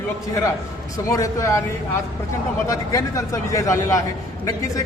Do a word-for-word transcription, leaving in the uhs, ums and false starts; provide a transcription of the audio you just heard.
युवक चेहरा समोर येतोय आणि आज प्रचंड मताधिक्याने त्यांचा विजय झालेला आहे. नक्कीच एक.